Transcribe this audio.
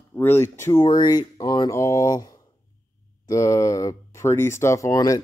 Really too worried on all the pretty stuff on it.